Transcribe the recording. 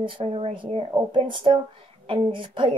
This finger right here open still, and just put your